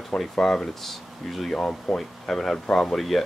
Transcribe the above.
25, and it's usually on point. Haven't had a problem with it yet.